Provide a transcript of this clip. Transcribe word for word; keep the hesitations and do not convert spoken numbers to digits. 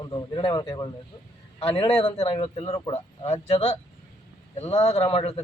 ಒಂದು ನಿರ್ಣಯವನ್ನು ಕೈಗೊಂಡಿದ್ದು. ಆ ನಿರ್ಣಯದಂತೆ ನಾವು ಇವತ್ತೆಲ್ಲರೂ ಕೂಡ ರಾಜ್ಯದ ಎಲ್ಲ ಗ್ರಾಮಾಡಳಿತ.